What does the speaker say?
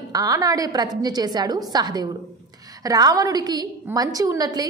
ఆనాడే ప్రతిజ్ఞ చేశాడు సహదేవుడు. రావణుడికి మంచి ఉన్నట్లే.